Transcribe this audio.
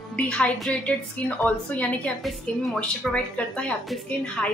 Dehydrated skin also, यानी कि आपके स्किन में मॉइस्चर प्रोवाइड करता है, आपकी स्किन।